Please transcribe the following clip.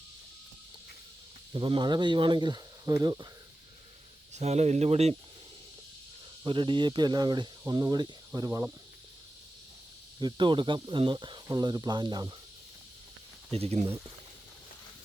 ഇപ്പം മഴ പെയ്യുവാണെങ്കിൽ ഒരു ശകലം എല്ലുപൊടിയും ഒരു DAP എല്ലാം കൂടി ഒന്നും കൂടി ഒരു വളം ഇട്ട് കൊടുക്കാം എന്ന് ഉള്ളൊരു പ്ലാനിലാണ് ഇരിക്കുന്നത്.